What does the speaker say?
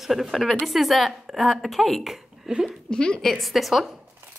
In front of it. This is a cake. It's this one.